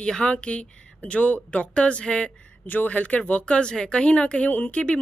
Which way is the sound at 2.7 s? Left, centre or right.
Left.